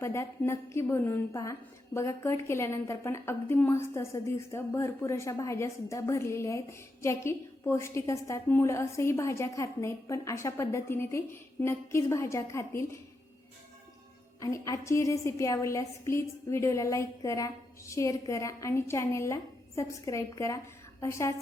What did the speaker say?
पदार्थ नक्की बनवून पहा. बघा, कट केल्यानंतर पण अगदी मस्त असं दिसतं. भरपूर अशा भाज्यासुद्धा भरलेल्या आहेत, ज्या की पौष्टिक असतात. मुलं असंही भाज्या खात नाहीत, पण अशा पद्धतीने ते नक्कीच भाज्या खातील. आणि आजची रेसिपी आवडल्यास प्लीज व्हिडिओला लाईक करा, शेअर करा आणि चॅनेलला सबस्क्राईब करा. अशाच.